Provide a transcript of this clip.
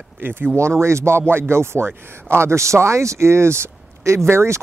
If you want to raise bobwhite, go for it. Their size is, it varies.